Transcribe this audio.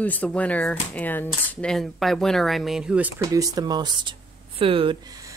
Who's the winner, and by winner I mean who has produced the most food.